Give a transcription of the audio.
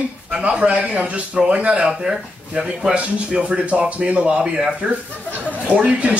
I'm not bragging, I'm just throwing that out there. If you have any questions, feel free to talk to me in the lobby after. Or you can